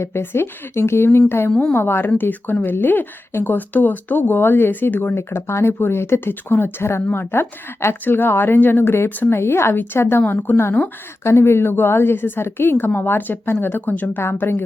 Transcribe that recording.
చెప్పేసి ఇంక evening time మా వారిని తీసుకొని వెళ్ళి ఇంకొస్తూ వస్తూ గోల్ చేసి ఇదిగోండి ఇక్కడ పానీపూరి అయితే తెచ్చుకొని వచ్చారనమాట. యాక్చువల్గా ఆరెంజ్ అను గ్రేప్స్ ఉన్నాయి, అవి ఇచ్చేద్దాం అనుకున్నాను. కానీ వీళ్ళు గోల్ చేసేసరికి ఇంకా మా వారు చెప్పాను కదా కొంచెం ప్యాంపరింగ్.